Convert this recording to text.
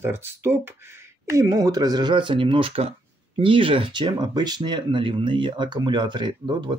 Старт-стоп. И могут разряжаться немножко ниже, чем обычные наливные аккумуляторы, до